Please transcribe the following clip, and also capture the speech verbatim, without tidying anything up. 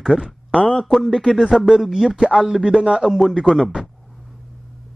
Kër ah, kon ndeke de sa beru gi yëpp ci àll bi da ngaa ëmboon di ko nëbb.